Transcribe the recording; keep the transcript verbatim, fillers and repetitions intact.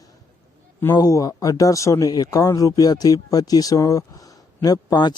મહુવા અઢારસો ને એકાવન રૂપિયાથી પચીસો ને પાંચ.